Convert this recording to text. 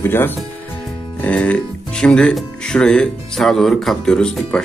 Yapacağız. Şimdi şurayı sağa doğru katlıyoruz ilk başta.